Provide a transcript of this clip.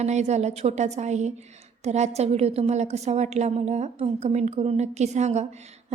नाही झाला, छोटाच आहे. तर आजचा व्हिडिओ तुम्हाला कसा वाटला मला कमेंट करून नक्की सांगा.